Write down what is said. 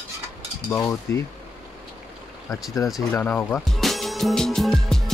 बहुत ही अच्छी तरह से हिलाना होगा।